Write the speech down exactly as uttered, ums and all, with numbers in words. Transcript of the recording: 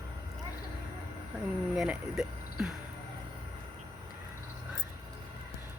അങ്ങനെ ഇത്.